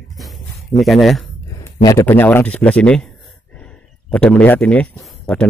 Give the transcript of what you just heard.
Ini ikannya ya. Ini ada banyak orang di sebelah sini pada melihat ini, pada.